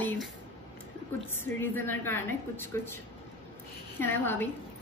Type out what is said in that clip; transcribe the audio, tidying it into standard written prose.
Leave কুছ ৰিজনৰ কাৰণে, Kuch Kuch, can I ভাবি।